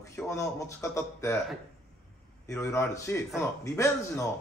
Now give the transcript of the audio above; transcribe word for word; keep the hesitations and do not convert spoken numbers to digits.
標の持ち方っていろいろあるし、そのリベンジの。